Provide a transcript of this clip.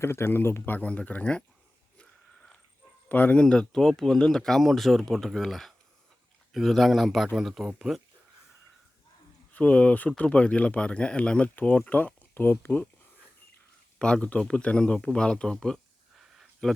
தென்னந்தோப்பு பார்க்க வந்துருக்குறேங்க. பாருங்கள், இந்த தோப்பு வந்து இந்த காம்பவுண்டு சுவர் போட்டிருக்குதுல்ல, இதுதாங்க நான் பார்க்க வந்த தோப்பு. சுற்றுப்பகுதியில் பாருங்கள், எல்லாமே தோட்டம், தோப்பு, பாக்குத்தோப்பு, தென்னந்தோப்பு, வாழைத்தோப்பு எல்லாம்.